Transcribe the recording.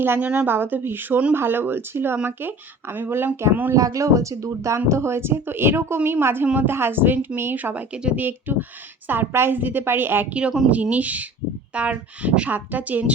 নীলাঞ্জনার বাবা তো ভীষণ ভালো বলছিল আমাকে। আমি বললাম কেমন লাগলো, বলছে দুর্দান্ত হয়েছে। তো এরকমই মাঝে মধ্যে হাজব্যান্ড মেয়ে সবাইকে যদি একটু সারপ্রাইজ দিতে পারি, একই রকম জিনিস তার স্বাদটা চেঞ্জ।